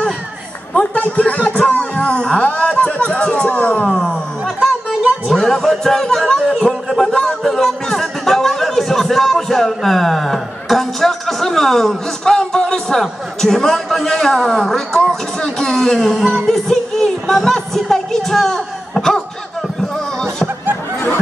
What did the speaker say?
Multayki pacha. Achachao. Wiraqocha alcalde Qullqipatamanta don Vicente Ñawiraqmi lluqsirapushan. Kancha q'asaman hisp'anpa risa, chaymanta ñaya rikuqisayki. Disiki, mamacitaykicha.